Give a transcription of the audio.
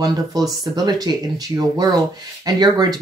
Wonderful stability into your world, and you're going to